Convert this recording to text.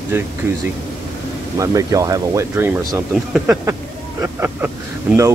Jacuzzi. Might make y'all have a wet dream or something. No.